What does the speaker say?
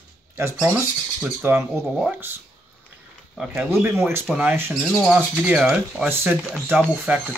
As promised, with all the likes. Okay, a little bit more explanation. In the last video, I said a double factor.